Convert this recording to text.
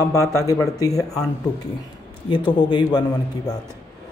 अब बात आगे बढ़ती है ऑनटू की। ये तो हो गई 1 1 की बात।